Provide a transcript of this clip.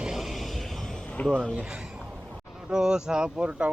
ಬಿಡುವ ನಮಗೆ. ಶಹಾಪುರ್ ಟೌನ್.